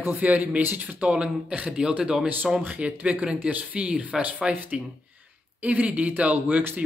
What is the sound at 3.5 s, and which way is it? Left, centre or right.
Speech, right.